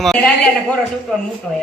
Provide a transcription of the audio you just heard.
રાજાને ઘોડો છૂટો ને મોટો.